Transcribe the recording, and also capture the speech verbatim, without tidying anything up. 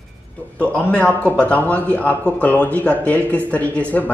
तो, तो अब मैं आपको बताऊंगा कि आपको कलौंजी का तेल किस तरीके से।